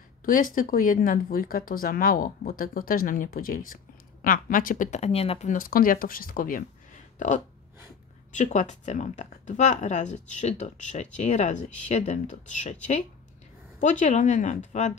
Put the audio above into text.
Tu jest tylko jedna dwójka, to za mało, bo tego też nam nie podzieli. A, macie pytanie na pewno, skąd ja to wszystko wiem. To w przykładce mam tak, 2 razy 3 do trzeciej razy 7 do trzeciej podzielone na 2